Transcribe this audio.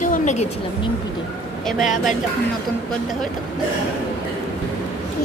আমরা গেছিলাম নিমপীঠে। এবার আবার যখন নতুন করতে হবে তখন।